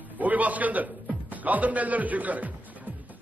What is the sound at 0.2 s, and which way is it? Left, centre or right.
A man's voice, right.